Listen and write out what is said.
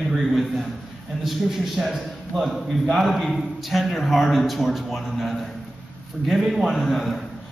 Angry with them. And the scripture says, look, we've got to be tender-hearted towards one another, forgiving one another.